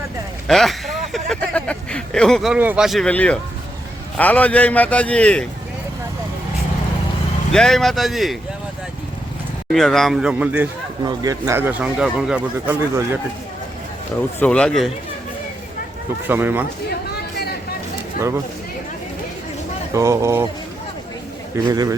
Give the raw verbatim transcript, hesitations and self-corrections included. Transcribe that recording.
હે, એવું કરવું પાછી લ્યો. હાલો, જય માતાજી, જય માતાજી. રામ જો મંદિરનો ગેટને આગળ શણગાર ભણગાર બધું કરી લીધો છે. ઉત્સવ લાગે ટૂંક સમયમાં, બરોબર? તો ધીમે ધીમે.